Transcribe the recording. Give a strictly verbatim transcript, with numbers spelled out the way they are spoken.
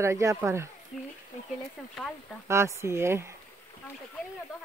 Allá para. Sí, es que le hacen falta. Así es. Aunque tienen los dos.